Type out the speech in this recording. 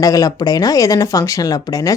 పండగలప్పుడైనా ఏదైనా ఫంక్షన్లప్పుడైనా.